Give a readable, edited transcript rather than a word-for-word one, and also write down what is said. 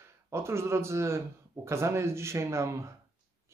Otóż, drodzy, ukazany jest dzisiaj nam